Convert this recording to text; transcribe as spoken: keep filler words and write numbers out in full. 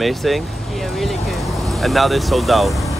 Amazing. Yeah, really good. And now they sold out.